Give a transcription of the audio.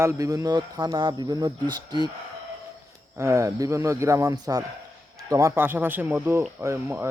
বিভিন্ন থানা, বিভিন্ন ডিস্ট্রিক্ট, বিভিন্ন গ্রামাঞ্চল। তো আমার পাশাপাশি মধু।